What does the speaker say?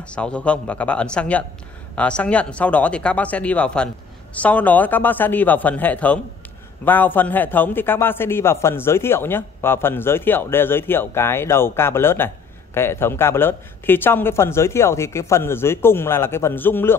6 số 0 và các bác ấn xác nhận. Xác nhận sau đó thì các bác sẽ đi vào phần, sau đó các bác sẽ đi vào phần hệ thống. Vào phần hệ thống thì các bác sẽ đi vào phần giới thiệu nhé. Vào phần giới thiệu để giới thiệu cái đầu K Plus này, cái hệ thống K Plus. Thì trong cái phần giới thiệu thì cái phần ở dưới cùng là cái phần dung lượng.